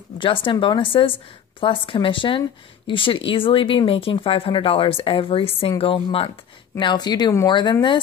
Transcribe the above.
Just in bonuses plus commission, you should easily be making $500 every single month. Now, if you do more than this,